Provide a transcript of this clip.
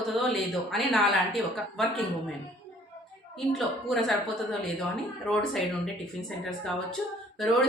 లేదో అని నాలాంటి ఒక వర్కింగ్ ఉమెన్ ఇంట్లో కూర సరిపోతుందో లేదో అని రోడ్ సైడ్ ఉండే టిఫిన్ సెంటర్స్ కావచ్చు, రోడ్.